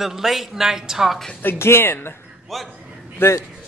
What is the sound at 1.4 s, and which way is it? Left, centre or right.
Speech, left.